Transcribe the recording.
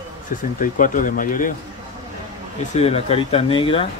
64 de mayoreo. Ese de la carita negra.